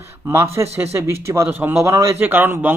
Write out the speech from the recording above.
মাসের শেষে বৃষ্টিপাতের সম্ভাবনা রয়েছে, কারণ।